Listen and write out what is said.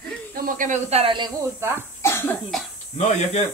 Como que me gustara, le gusta. No, y es que.